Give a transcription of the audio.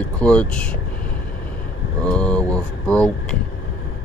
Clutch was broke.